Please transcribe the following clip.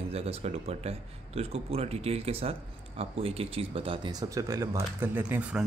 का दुपट्टा है। तो इसको पूरा डिटेल के साथ आपको एक एक चीज़ बताते हैं। सबसे पहले बात कर लेते हैं फ्रंट।